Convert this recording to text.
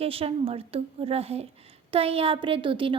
મળતું રહે. તો અહીંયા આપણે દૂધીનો